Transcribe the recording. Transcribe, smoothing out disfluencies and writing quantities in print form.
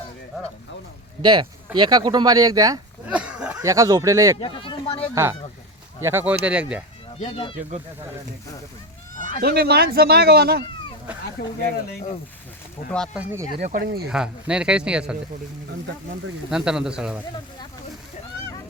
द्या, एका कुटुंबाला एक द्या, एका झोपडीला एक. हा, एका कोयत्याला एक द्या. तुम्ही माणसं मागवा ना. फोटो आताच नाही घ्यायचे, रेकॉर्डिंग नाही. हा, नाही, काहीच नाही घ्या सध्या, नंतर नंतर सगळं वाटतं.